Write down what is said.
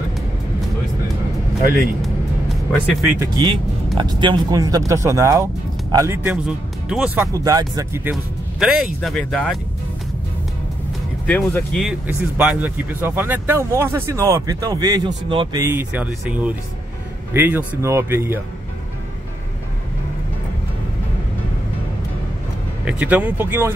2, 3 anos. Olha aí. Vai ser feito aqui. Aqui temos o conjunto habitacional. Ali temos duas faculdades aqui, temos três na verdade. E temos aqui esses bairros aqui. O pessoal fala, Netão, mostra Sinop. Então vejam Sinop aí, senhoras e senhores. Vejam Sinop aí, ó. Aqui estamos um pouquinho longe.